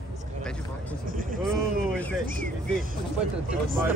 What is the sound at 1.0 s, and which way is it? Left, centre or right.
Vehicle, right.